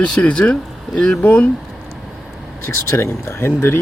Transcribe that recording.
1 시리즈 일본 직수 차량입니다. 핸들이.